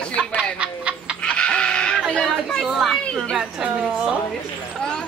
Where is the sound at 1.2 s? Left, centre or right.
Left.